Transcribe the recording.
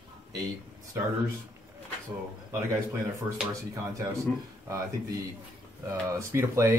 8 starters. So a lot of guys playing their first varsity contest. Mm-hmm. I think the speed of play.